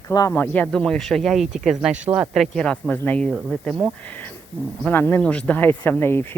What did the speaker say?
Реклама. Я думаю, що я її тільки знайшла. Третій раз ми з нею летимо. Вона не нуждається в неї.